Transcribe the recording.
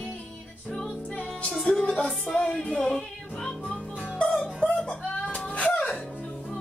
She's giving me a sign now. Oh, mama. Hey!